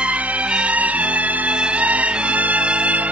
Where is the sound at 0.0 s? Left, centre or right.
Right.